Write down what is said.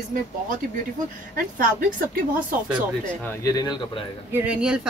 इसमें बहुत ही beautiful and fabric सबके बहुत सॉफ्ट सॉफ्ट है। हाँ, ये रेनियल कपड़ा आएगा। ये रेनियल।